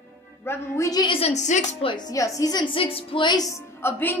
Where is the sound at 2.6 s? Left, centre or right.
Left.